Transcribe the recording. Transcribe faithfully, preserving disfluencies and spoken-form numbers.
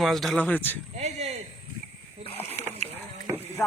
মাছ ঢালা হয়েছে।